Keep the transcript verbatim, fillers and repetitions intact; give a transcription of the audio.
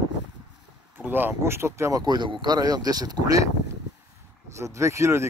Продавам го, защото няма кой да го кара. Имам десет коли. За две хиляди.